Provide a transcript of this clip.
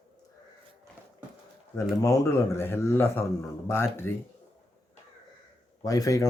ഇതല്ലേ മൗണ്ടുകൾ കണ്ടില്ലേ, എല്ലാ സാധനങ്ങളും ഉണ്ട്. Battery, wifi.